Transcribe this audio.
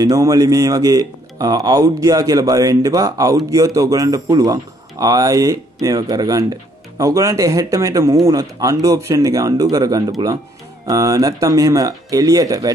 Normally මේ වගේ out ගියා කියලා බය වෙන්න එපා. අවුට් ගියොත් ඔයගොල්ලන්ට පුළුවන් ආයේ මේව කරගන්න. ඔයගොල්ලන්ට එහෙට මෙහෙට මූව් වුණොත් අන්ඩු ඔප්ෂන් එක අන්ඩු කරගන්න පුළුවන්. නැත්තම් මෙහෙම එළියට.